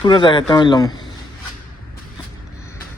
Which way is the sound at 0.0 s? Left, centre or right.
Centre.